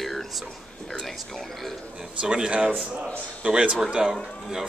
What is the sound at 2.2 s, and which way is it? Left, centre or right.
A man's voice, right.